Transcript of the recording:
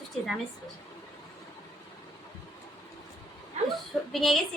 জামাই স্পেশাল। ভেঙে গেছি।